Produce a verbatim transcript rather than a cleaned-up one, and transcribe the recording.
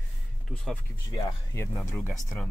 Tu schowki w drzwiach, jedna, druga strona.